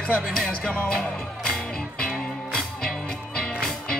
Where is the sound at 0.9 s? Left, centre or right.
Centre.